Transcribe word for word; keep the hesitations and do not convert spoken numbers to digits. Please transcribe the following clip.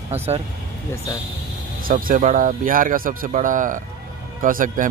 हाँ sir. Yes sir. सबसे बड़ा बिहार का सबसे बड़ा कह सकते हैं।